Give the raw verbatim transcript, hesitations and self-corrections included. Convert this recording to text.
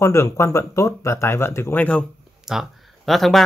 Con đường quan vận tốt và tài vận thì cũng hanh thông. Đó. Đó, tháng ba.